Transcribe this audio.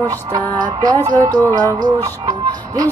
Что опять в эту ловушку.